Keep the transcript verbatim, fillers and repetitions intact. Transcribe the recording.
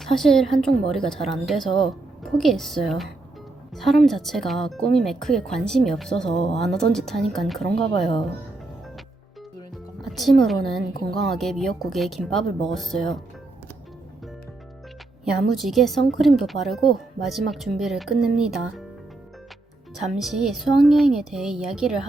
사실 한쪽 머리가 잘 안 돼서 포기했어요. 사람 자체가 꾸밈에 크게 관심이 없어서 안 하던 짓 하니깐 그런가 봐요. 아침으로는 건강하게 미역국에 김밥을 먹었어요. 야무지게 선크림도 바르고 마지막 준비를 끝냅니다. 잠시 수학여행에 대해 이야기를.